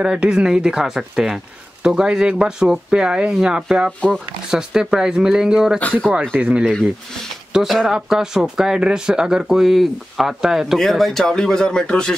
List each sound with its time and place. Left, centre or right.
0.0 s speech: centre
6.6 s speech: centre